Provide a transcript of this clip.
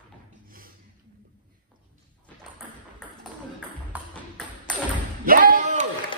Jawohl!